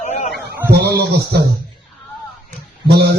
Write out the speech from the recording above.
పొలంలోకి వస్తారు. మళ్ళీ.